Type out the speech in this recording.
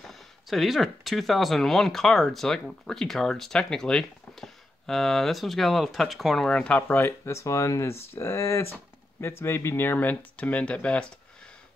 So these are 2001 cards, so like rookie cards technically. This one's got a little touch corner wear on top right. This one is it's maybe near mint to mint at best.